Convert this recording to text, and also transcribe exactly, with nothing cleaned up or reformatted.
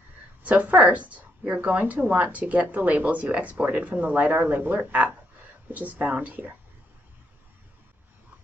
So first, you're going to want to get the labels you exported from the LiDAR Labeler app, which is found here.